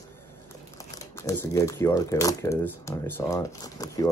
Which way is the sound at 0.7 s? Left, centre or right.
Centre.